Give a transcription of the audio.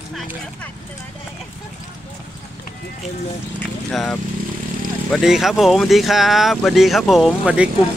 ครับ สวัสดีครับผมสวัสดีครับสวัสดีครับผมสวัสดีกลุ่ม